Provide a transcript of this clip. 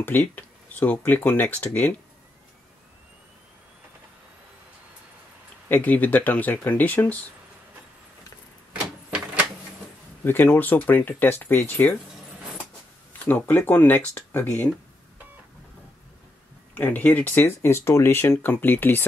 Complete. So click on next again. Agree with the terms and conditions. We can also print a test page here. Now click on next again. And here it says installation completely.